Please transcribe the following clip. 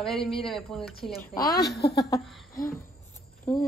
A ver, y mire, me pone el chile enfrente. Ah.